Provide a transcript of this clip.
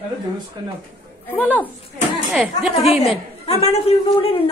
Twalaḍ? D iqdimen. Ama nekkni imawlan-nneɣ.